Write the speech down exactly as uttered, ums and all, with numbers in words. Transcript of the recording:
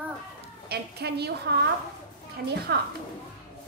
And can you hop? Can you hop?